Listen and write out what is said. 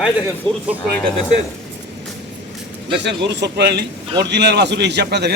এই দেখেন গরু ছোট প্রাণীটা দেখছেন, দেখছেন গরু ছোট প্রাণী, অরিজিনাল বাছুরের হিসাবটা দেখেন।